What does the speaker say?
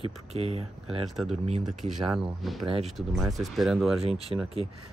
Aqui porque a galera tá dormindo aqui já no prédio e tudo mais. Tô esperando o argentino aqui.